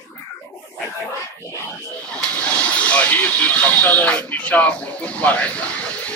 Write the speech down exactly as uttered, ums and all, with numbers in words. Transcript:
He doctor Nisha Burgutwar आहे.